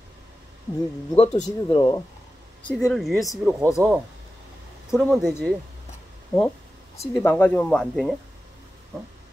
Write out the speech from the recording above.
누가 또 CD 들어? CD를 USB로 거서 들으면 되지. 어? CD 망가지면 뭐 안 되냐? 어?